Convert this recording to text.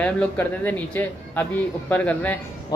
हम लोग करते थे नीचे, अभी ऊपर कर रहे हैं।